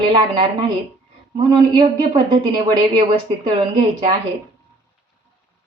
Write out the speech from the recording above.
लागणार नाहीत, म्हणून योग्य पद्धतीने वडे व्यवस्थित तळून घ्यायचे आहेत.